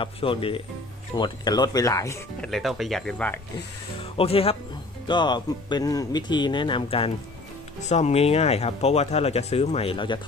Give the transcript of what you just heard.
ครับช่วงนี้หมดกันรถไปหลาย เลยต้องประหยัดกันบ้าง โอเคครับ ก็เป็นวิธีแนะนำการ ซ่อมง่ายๆครับ เพราะว่าถ้าเราจะซื้อใหม่เราจะ